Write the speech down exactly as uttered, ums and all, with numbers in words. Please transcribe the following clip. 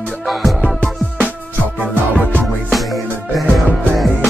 Your eyes. Talking loud, but you ain't saying a damn thing.